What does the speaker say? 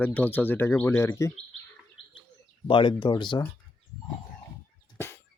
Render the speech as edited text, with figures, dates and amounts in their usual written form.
দরজা যেটাকে বলি আর কি, বাড়ির দরজা।